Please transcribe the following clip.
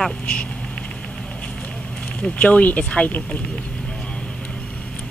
Couch. Joey is hiding underneath.